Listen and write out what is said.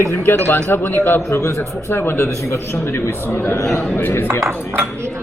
기름기가 더 많다 보니까 붉은색 속살 먼저 드신 거 추천드리고 있습니다. 맛있게 드세요.